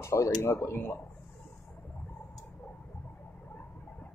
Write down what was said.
调一点应该管用了。